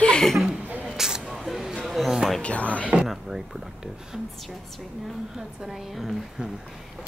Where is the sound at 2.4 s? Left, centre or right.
Left.